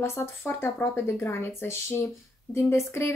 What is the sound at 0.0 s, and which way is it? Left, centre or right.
A woman's voice, left.